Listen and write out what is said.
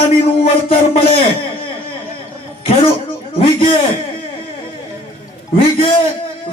પાણીનું વળતર મળે. ખેડૂત વીઘે વીઘે.